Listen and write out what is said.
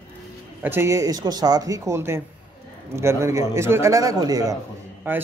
अच्छा, ये इसको साथ ही खोलते हैं गर्दन के, इसको अलग खोलिएगा। हाँ।